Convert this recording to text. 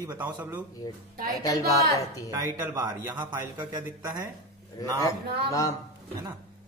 बताओ सब लोग। ये टाइटल बार रहती है। टाइटल बार, यहाँ फाइल का क्या दिखता है? नाम, नाम है ना।